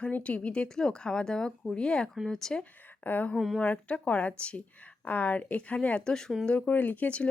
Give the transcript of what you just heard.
ওখানে টিভি দেখলো, খাওয়া দাওয়া করিয়ে এখন হচ্ছে হোমওয়ার্কটা করাচ্ছি। আর এখানে এত সুন্দর করে লিখেছিল।